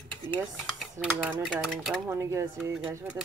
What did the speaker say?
Yes, Ramzan में timing कम होने की वजह से जाहिर बात है।